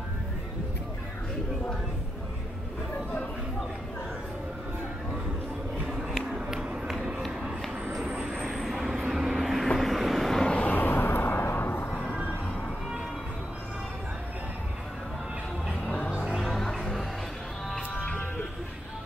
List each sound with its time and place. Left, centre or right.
6.0 s a sound: centre
6.9 s run: centre
8.0 s vehicle: centre
10.4 s vehicle: left
10.8 s vehicle: left
16.3 s music: centre